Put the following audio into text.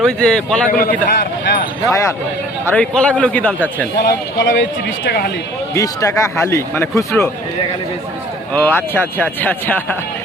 ওই যে কলাগুলো কি দাম? ফায়ার। আর ওই কলাগুলো কি দাম চাচ্ছেন? কলা বেচছি 20 টাকা হালি। 20 টাকা হালি, মানে খুচরো। ও আচ্ছা আচ্ছা আচ্ছা আচ্ছা।